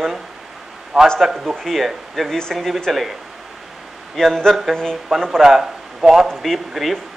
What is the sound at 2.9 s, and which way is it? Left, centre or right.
Speech, centre.